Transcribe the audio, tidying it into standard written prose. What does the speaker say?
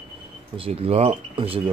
نزيد لها نزيد.